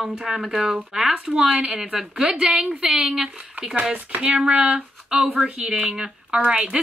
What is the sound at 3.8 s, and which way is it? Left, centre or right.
Speech, right.